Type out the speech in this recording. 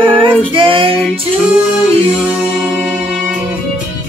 Birthday to you.